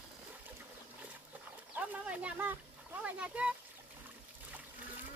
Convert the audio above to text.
Ơ, mang về nhà mà, mang về nhà chứ.